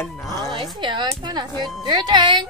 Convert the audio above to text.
Oh, I see. Oh, ikaw na. Your turn.